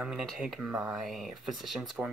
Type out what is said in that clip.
I'm going to take my Physicians Formula.